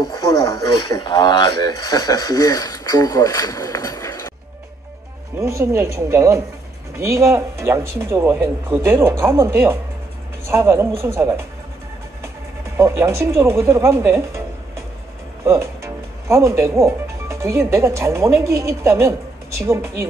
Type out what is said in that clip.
코너 이렇게. 아, 네. 이게 좋을 것 같아요. 윤석열 총장은 네가 양심적으로 한 그대로 가면 돼요. 사과는 무슨 사과야? 양심적으로 그대로 가면 돼. 가면 되고, 그게 내가 잘못한 게 있다면 지금 이